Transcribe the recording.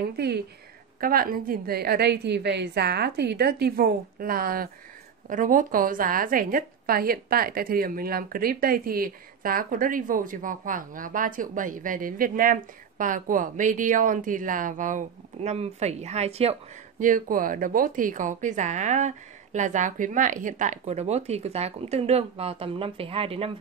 Thì các bạn nhìn thấy ở đây thì về giá thì Dirt Devil là robot có giá rẻ nhất, và hiện tại tại thời điểm mình làm clip đây thì giá của Dirt Devil chỉ vào khoảng 3,7 triệu về đến Việt Nam, và của Medion thì là vào 5,2 triệu. Như của The Bot thì có cái giá là giá khuyến mại hiện tại của The Bot thì có giá cũng tương đương vào tầm 5,2 đến 5.